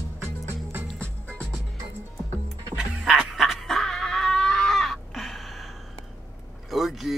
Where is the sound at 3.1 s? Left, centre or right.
Centre.